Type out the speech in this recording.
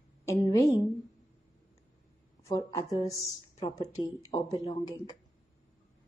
Envying for others' property or belonging.